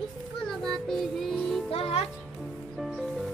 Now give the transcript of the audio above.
इसको लगाते हैं।